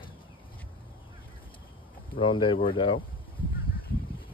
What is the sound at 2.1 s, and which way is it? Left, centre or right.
Speech, left.